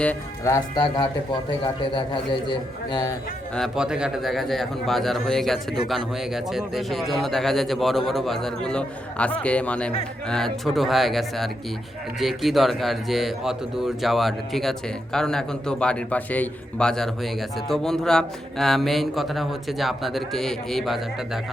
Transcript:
রাস্তাঘাটে পথে ঘাটে দেখা যায় যে পথে ঘাটে দেখা যায় এখন বাজার হয়ে গেছে, দোকান হয়ে গেছে। তো সেই জন্য দেখা যায় যে বড় বড় বাজারগুলো আজকে মানে ছোট হয়ে গেছে আর কি। যে কি দরকার যে অত দূর যাওয়ার, ঠিক আছে, কারণ এখন তো বাড়ির পাশেই বাজার হয়ে গেছে। তো বন্ধুরা, মেইন কথাটা হচ্ছে যে আপনাদেরকে এই বাজারটা দেখা।